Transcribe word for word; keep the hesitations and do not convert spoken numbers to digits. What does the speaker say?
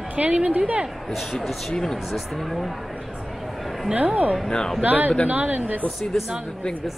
Can't even do that. Is she? Did she even exist anymore? No. No. But then, but then, not not in this. Well, see, this is the thing. This.